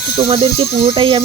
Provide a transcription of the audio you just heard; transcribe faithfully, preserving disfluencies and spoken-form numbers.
তো তোমাদেরকে পুরোটাই আমি।